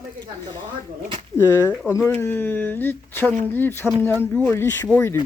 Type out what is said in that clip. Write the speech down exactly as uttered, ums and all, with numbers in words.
예, 오늘 이천이십삼 년 유월 이십오 일입니다.